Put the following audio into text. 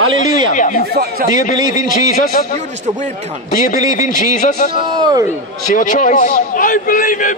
Hallelujah. You fucked up. Do you believe in Jesus? You're just a weird cunt. Do you believe in Jesus? No. It's your choice. I believe in